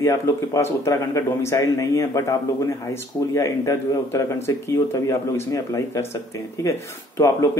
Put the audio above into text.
आप लोग के पास उत्तराखंड का डोमिसाइल नहीं है बट आप लोगों ने हाई स्कूल या इंटर जो है उत्तराखंड से की हो तभी आप लोग इसमें अप्लाई कर सकते हैं, ठीक है। तो आप लोग को